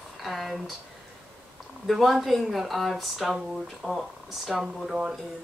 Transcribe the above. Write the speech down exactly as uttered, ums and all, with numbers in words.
And the one thing that I've stumbled on, stumbled on is.